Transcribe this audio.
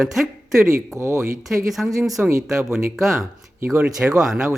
택들이 있고 이 택이 상징성이 있다 보니까 이거를 제거 안 하고.